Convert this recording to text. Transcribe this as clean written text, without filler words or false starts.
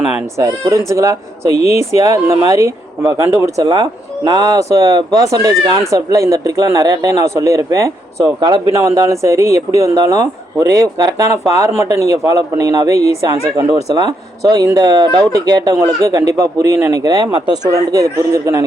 Answer. புரிஞ்சுங்களா? So ஈஸியாக இந்த மாதிரி நம்ம கண்டுபிடிச்சிடலாம். நான் பர்சன்டேஜ் கான்செப்டில் இந்த ட்ரிக்லாம் நிறையா டைம் நான் சொல்லியிருப்பேன். ஸோ கலப்பினம் வந்தாலும் சரி, எப்படி வந்தாலும் ஒரே கரெக்டான ஃபார்மெட்டை நீங்கள் ஃபாலோ பண்ணிங்கனாவே ஈஸியாக ஆன்சர் கண்டுபிடிச்சலாம். ஸோ இந்த டவுட்டு கேட்டவங்களுக்கு கண்டிப்பாக புரியும்னு நினைக்கிறேன். மற்ற ஸ்டூடெண்ட்டுக்கு இது புரிஞ்சிருக்குன்னு நினைக்கிறேன்.